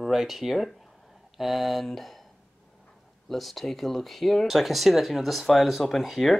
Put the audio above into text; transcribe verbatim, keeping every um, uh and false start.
Right here, and let's take a look here. So I can see that you know this file is open here.